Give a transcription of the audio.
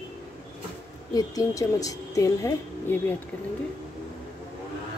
ये 3 चम्मच तेल है, ये भी ऐड कर लेंगे।